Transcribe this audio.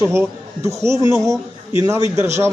Духовного і навіть державного.